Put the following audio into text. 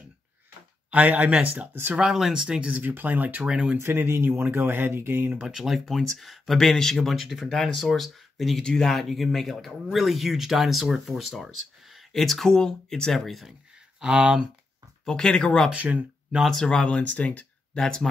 I messed up. The Survival Instinct is if you're playing like Tyranno Infinity and you want to go ahead and you gain a bunch of life points by banishing a bunch of different dinosaurs, then you can do that. You can make it like a really huge dinosaur at 4 stars. It's cool. It's everything. Volcanic Eruption, not Survival Instinct. That's my